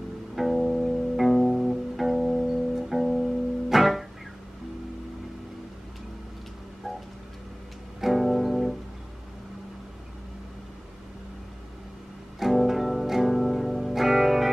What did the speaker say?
(no speech)